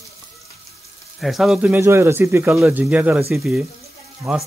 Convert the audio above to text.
ऐसा तो तुम्हें जो है रेसिपी कल झींगे का रेसिपी मस्त।